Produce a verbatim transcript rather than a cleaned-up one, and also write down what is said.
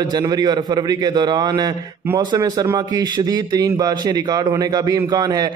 जनवरी और फरवरी के दौरान मौसम सरमा की शदीद तरीन बारिशें रिकॉर्ड होने का भी इम्कान है।